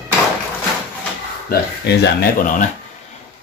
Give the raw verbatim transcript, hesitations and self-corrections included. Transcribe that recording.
Đây, cái dàn nét của nó này.